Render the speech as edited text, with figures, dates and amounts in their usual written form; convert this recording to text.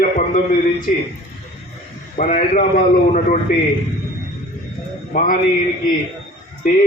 2019 నుంచి మన హైదరాబాద్లో ఉన్నటువంటి మహనీయునికి డే.